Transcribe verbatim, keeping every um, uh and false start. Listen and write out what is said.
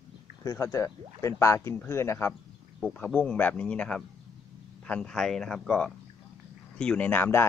คือเขาจะเป็นปลากินพืชนะครับ ปลูกผักบุ้งแบบนี้นะครับ พันธุ์ไทยนะครับก็ ที่อยู่ในน้ำได้